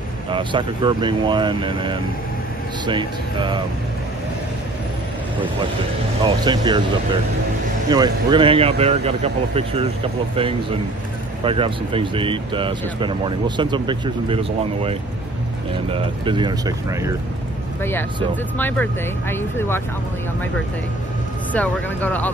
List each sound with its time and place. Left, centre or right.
0.3 s speech: centre
6.2 s speech: centre
7.9 s speech: centre
18.6 s speech: centre
21.5 s speech: centre